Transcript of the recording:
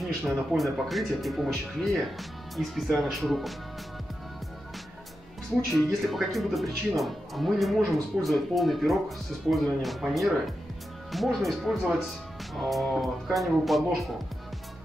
Финишное напольное покрытие при помощи клея и специальных шурупов. В случае, если по каким-то причинам мы не можем использовать полный пирог с использованием фанеры, можно использовать тканевую подложку.